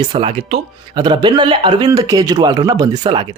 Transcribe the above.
ಬಂಧಿಸಲಾಗಿತ್ತು. ಅದರ ಬೆನ್ನಲ್ಲೇ ಅರವಿಂದ್ ಕೇಜ್ರಿವಾಲ್ರನ್ನ ಬಂಧಿಸಲಾಗಿದೆ.